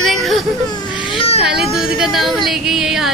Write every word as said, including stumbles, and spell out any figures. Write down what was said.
देखो खाली दूध का नाम लेके यही हाल।